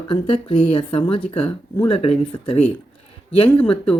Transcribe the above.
ಅಂತಃಕ್ರಿಯೆಯ ಸಾಮಾಜಿಕ ಮೂಲಗಳೆನಿಸುತ್ತವೆ. ಯಂಗ್ ಮತ್ತು.